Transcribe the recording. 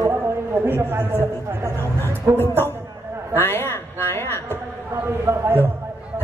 ไม่ต้อง ไหนอ่ะ ไหนอ่ะ เดี๋ยว